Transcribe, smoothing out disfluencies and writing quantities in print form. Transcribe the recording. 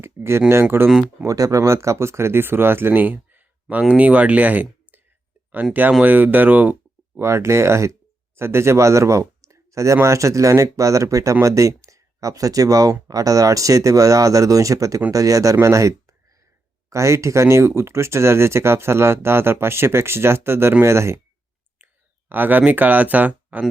गिरण्यांकडून मोठ्या प्रमाणात कापूस खरेदी सुरू असल्याने मागणी वाढली आहे आणि त्यामुळे दर वाढले आहेत. सध्याचे बाजारभाव. सध्या महाराष्ट्रातील अनेक बाजारपेठांमध्ये कापसाचे भाव 8,800 ते 10,200 प्रति क्विंटल या दरम्यान आहेत. काही ठिकाणी उत्कृष्ट दर्जाच्या कापसाला 10,500पेक्षा जास्त दर मिळत आहे. आगामी काळाचा अंदाज.